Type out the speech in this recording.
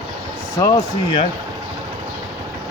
Sağ sinyal.